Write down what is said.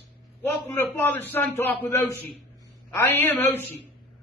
Welcome to Father-Son Talk with Oshie. I am Oshie.